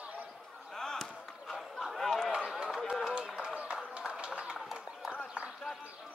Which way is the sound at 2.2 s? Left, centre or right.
Centre.